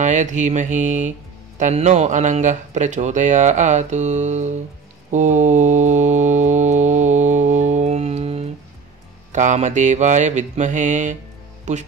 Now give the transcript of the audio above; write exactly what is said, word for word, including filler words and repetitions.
ధీమహి తన్నో అనంగః ప్రచోదయాత్. ఓం కామదేవాయ విద్మహే. పుష్ప.